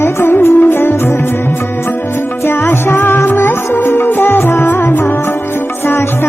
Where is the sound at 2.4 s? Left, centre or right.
Left.